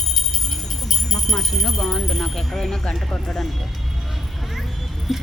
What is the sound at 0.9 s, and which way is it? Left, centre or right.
Speech, centre.